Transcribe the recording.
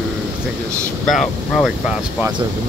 I think it's about probably 5 spots open.